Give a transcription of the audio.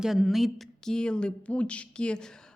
нитки, липучки.